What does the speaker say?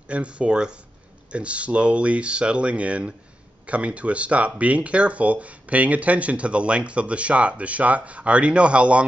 And forth, and slowly settling in, coming to a stop. Being careful, paying attention to the length of the shot. The shot, I already know how long.